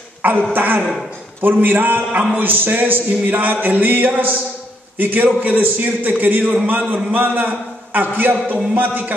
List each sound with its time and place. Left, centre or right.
0.5 s a man's voice: right